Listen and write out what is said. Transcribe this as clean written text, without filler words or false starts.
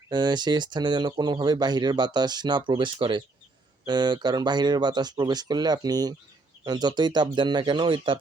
সেই স্থানে যেন কোনোভাবেই বাহিরের বাতাস না প্রবেশ করে। কারণ বাহিরের বাতাস প্রবেশ করলে আপনি যতই তাপ দেন না কেন ওই তাপ।